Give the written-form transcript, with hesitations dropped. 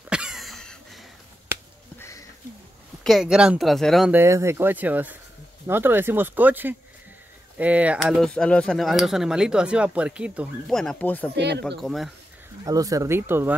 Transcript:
Qué gran traserón de ese coche, vos. Nosotros decimos coche a los animalitos, así va puerquito. Buena posta tiene para comer. A los cerditos, va.